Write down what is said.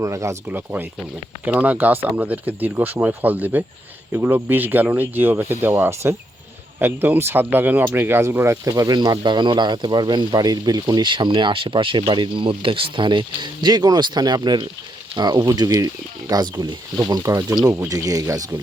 আপনারা গাছগুলো ক্রয় করবেন, কেননা গাছ আপনাদেরকে দীর্ঘ সময় ফল দেবে। এগুলো 20 গ্যালনের জিও ব্যাগে দেওয়া আছে। একদম ছাদ বাগানেও আপনি গাছগুলো রাখতে পারবেন, মাঠ বাগানও লাগাতে পারবেন, বাড়ির বেলকনির সামনে, আশেপাশে, বাড়ির মধ্যে স্থানে, যে কোনো স্থানে আপনার উপযোগী গাছগুলি রোপণ করার জন্য উপযোগী এই গাছগুলি।